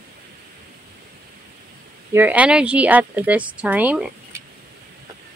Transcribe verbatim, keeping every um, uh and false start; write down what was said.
Your energy at this time.